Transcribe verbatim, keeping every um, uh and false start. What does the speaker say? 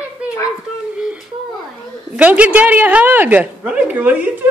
Go give Daddy a hug. Riker, what are you doing?